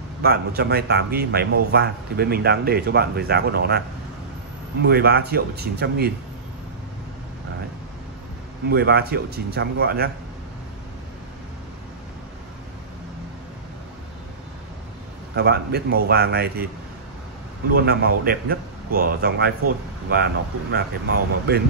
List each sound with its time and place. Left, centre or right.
0.2 s speech: right
4.8 s speech: right
8.6 s speech: right
15.3 s speech: right
17.7 s speech: right